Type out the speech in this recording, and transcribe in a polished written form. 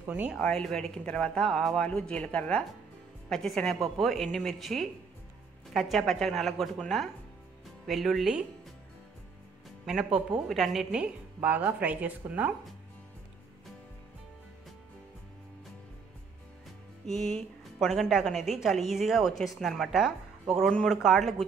కొని ఆయిల్ వేడెక్కిన తర్వాత ఆవాలు, జీలకర్ర, పచ్చిశనగపప్పు, ఎండుమిర్చి, కచ్చా పచ్చగా నలగొట్టుకున్న వెల్లుల్లి, మినపప్పు వీటన్నిటిని బాగా ఫ్రై చేసుకుందాం. ఈ పొనగంటాకు అనేది చాలా ఈజీగా వచ్చేస్తుంది అనమాట. ఒక 2-3 కార్డులు.